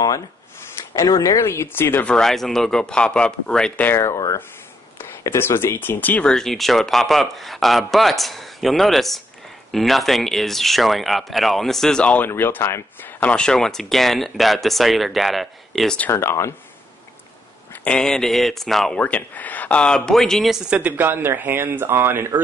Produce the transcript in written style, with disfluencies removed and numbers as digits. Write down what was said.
On. And ordinarily you'd see the Verizon logo pop up right there, or if this was the AT&T version, you'd show it pop up. But you'll notice nothing is showing up at all. And this is all in real time. And I'll show once again that the cellular data is turned on. And it's not working. Boygenius has said they've gotten their hands on an early